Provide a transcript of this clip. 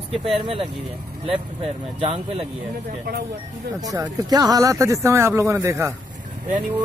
उसके पैर में लगी है, लेफ्ट पैर में, जांघ पे लगी है उसके। अच्छा, तो क्या हालात था जिस समय आप लोगों ने देखा? यानी वो।